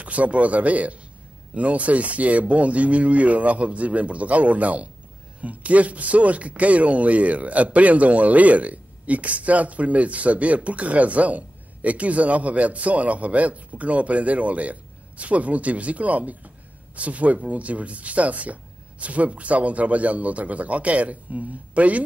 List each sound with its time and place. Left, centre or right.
0.0 s speech: right